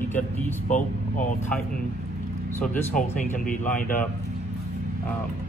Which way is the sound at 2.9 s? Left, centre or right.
Left.